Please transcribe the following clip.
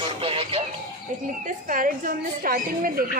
एक्लिप्टस parrot जो हमने starting में देखा।